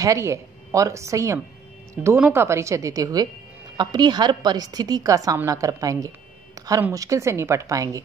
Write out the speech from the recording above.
धैर्य और संयम दोनों का परिचय देते हुए अपनी हर परिस्थिति का सामना कर पाएंगे, हर मुश्किल से निपट पाएंगे।